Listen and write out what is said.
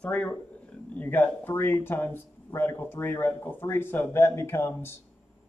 3, you got 3 times radical 3, radical 3, so that becomes